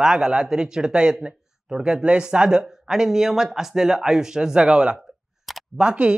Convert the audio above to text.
राग आला तरी चिडता येत नाही. थोडक्यात लय साधं आणि नियमात असलेलं आयुष्य जगावं लागतं. बाकी.